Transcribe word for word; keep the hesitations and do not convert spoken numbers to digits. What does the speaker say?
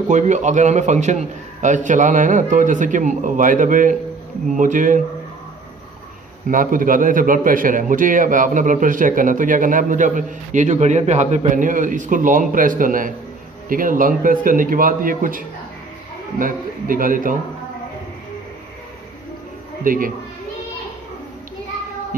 कोई भी अगर हमें फंक्शन चलाना है ना, तो जैसे कि by the way मुझे, मैं आपको दिखाता हूँ, जैसे ब्लड प्रेशर है, मुझे ये अपना blood pressure check करना है, तो क्या करना है, मुझे अपने ये जो घड़ियाँ पे हाथ में पहननी है इसको लॉन्ग प्रेस करना है, ठीक है ना। लॉन्ग प्रेस करने के बाद ये कुछ मैं दिखा देता हूँ, देखिए।